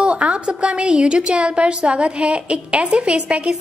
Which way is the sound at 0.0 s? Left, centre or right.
Right.